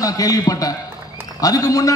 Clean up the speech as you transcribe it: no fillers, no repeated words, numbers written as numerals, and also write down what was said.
நான் கேள்விப்பட்டேன். அதுக்கு முன்னாடி.